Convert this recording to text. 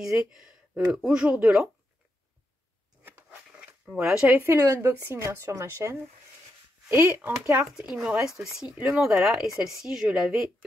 Au jour de l'an. Voilà, j'avais fait le unboxing hein, sur ma chaîne. Et en carte, il me reste aussi le mandala. Et celle-ci, je l'avais